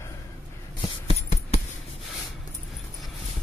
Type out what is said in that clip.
(no speech)